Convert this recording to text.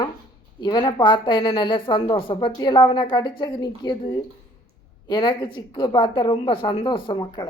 இவனை பார்த்தா என்ன நல்ல சந்தோஷம். பற்றியெல்லாம் அவனை கடிச்ச நிற்கியது. எனக்கு சிக்குவை பார்த்தா ரொம்ப சந்தோஷம் மக்களை.